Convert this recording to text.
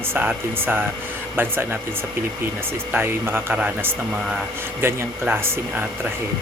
Sa atin sa bansa natin sa Pilipinas is tayo makakaranas ng mga ganyang klaseng trahedya.